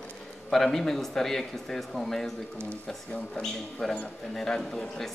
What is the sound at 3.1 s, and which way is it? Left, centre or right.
Speech, centre.